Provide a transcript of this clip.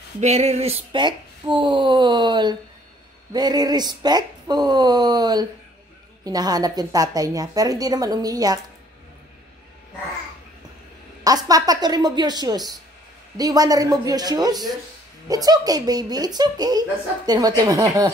Very respectful. Very respectful. Hinahanap yung tatay niya. Pero hindi naman umiyak. Ask Papa to remove your shoes. Do you wanna remove your shoes? It's okay, baby. It's okay. Tignan mo, tignan mo.